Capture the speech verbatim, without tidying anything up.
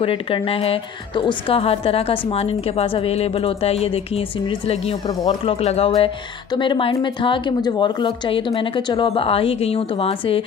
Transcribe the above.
Decorate करना है तो उसका हर तरह का सामान इनके पास अवेलेबल होता है। ये देखिए सीनरीज लगी, ऊपर वॉल क्लॉक लगा हुआ है। तो मेरे माइंड में था कि मुझे वॉल क्लॉक चाहिए, तो मैंने कहा चलो अब आ ही गई हूँ तो वहाँ से।